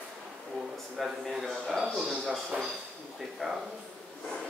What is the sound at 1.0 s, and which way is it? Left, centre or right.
Speech, centre.